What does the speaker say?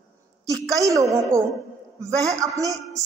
कि कई लोगों को वह अपने।